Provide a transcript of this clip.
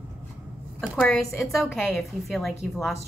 Aquarius, it's okay if you feel like you've lost